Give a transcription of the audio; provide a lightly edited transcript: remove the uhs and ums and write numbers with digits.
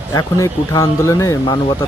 এখন এই কোটা আন্দোলনে মানবতা।